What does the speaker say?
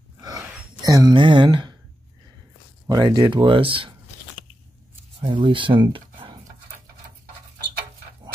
And then what I did was I loosened.